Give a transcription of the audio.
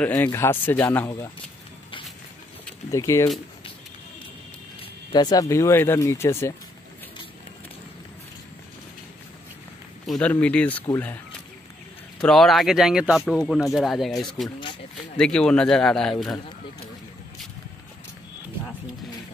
घास से जाना होगा। देखिए कैसा व्यू है इधर नीचे से। उधर मिडिल स्कूल है, थोड़ा और आगे जाएंगे तो आप लोगों को नज़र आ जाएगा स्कूल। देखिए वो नज़र आ रहा है उधर।